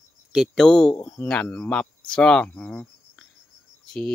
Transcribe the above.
Giduc ngaanc mapv sorngh. Chỉ